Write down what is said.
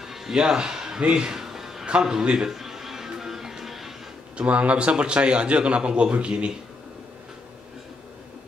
Ya, nih, can't believe it. Cuma nggak bisa percaya aja kenapa gua begini.